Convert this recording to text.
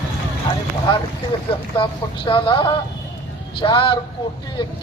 आणि भारतीय जनता पक्षाला 4 कोटी.